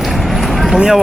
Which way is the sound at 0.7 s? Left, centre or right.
Centre.